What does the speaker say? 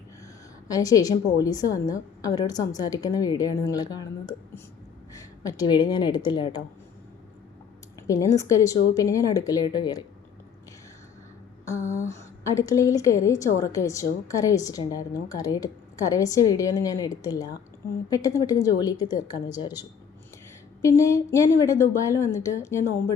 അതിനുശേഷം പോലീസ് വന്ന് അവരോട് സംസാരിക്കുന്ന വീഡിയോ ആണ് നിങ്ങൾ കാണുന്നത്. മറ്റു വീഡിയോ ഞാൻ എടുത്തില്ല കേട്ടോ. പിന്നെ നിസ്കരിച്ചു. പിന്നെ ഞാൻ അടുക്കളയിലോട്ട് കയറി. അടുക്കളയിൽ കയറി ചോറൊക്കെ വെച്ചു. കറി വെച്ചിട്ടുണ്ടായിരുന്നു. കറി വെച്ച വീഡിയോ ഒന്നും ഞാൻ എടുത്തില്ല. പെട്ടെന്ന് പെട്ടെന്ന് ജോലിയൊക്കെ തീർക്കാമെന്ന് വിചാരിച്ചു. പിന്നെ ഞാനിവിടെ ദുബായിൽ വന്നിട്ട് ഞാൻ നോമ്പ്.